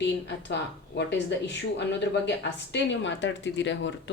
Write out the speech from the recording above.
ಅಥವಾ what is the issue ಅನ್ನೋದ್ರ ಬಗ್ಗೆ ಅಷ್ಟೇ ನೀವು ಮಾತಾಡ್ತಿದ್ದೀರ ಹೊರತು.